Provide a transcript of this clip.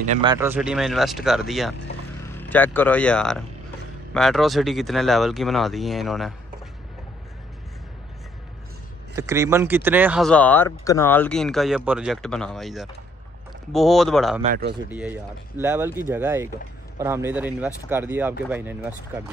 ने metro city में invest कर दिया। चेक करो यार, मेट्रो सिटी कितने लेवल की बना दी है इन्होंने। तकरीबन कितने हज़ार कनाल की इनका ये प्रोजेक्ट बना हुआ है इधर। बहुत बड़ा मेट्रो सिटी है यार, लेवल की जगह है एक, और हमने इधर इन्वेस्ट कर दिया, आपके भाई ने इन्वेस्ट कर दिया।